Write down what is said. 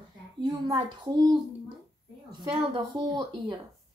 You might fail the whole year.